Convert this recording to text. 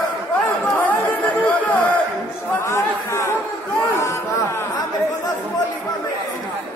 Eine Minute!